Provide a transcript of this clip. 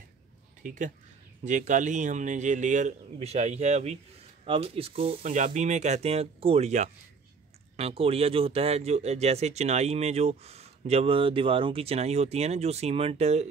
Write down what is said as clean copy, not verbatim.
ठीक है। ये कल ही हमने ये लेयर बिछाई है अभी। अब इसको पंजाबी में कहते हैं घोड़िया। घोड़िया जो होता है, जो जैसे चिनाई में जो जब दीवारों की चिनाई होती है ना, जो सीमेंट।